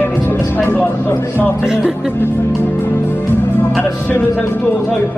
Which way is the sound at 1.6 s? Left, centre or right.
Centre.